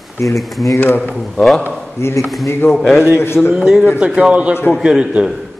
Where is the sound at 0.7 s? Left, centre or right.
Left.